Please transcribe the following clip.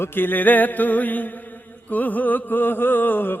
কোকিল রে তুই কুহু কুহু।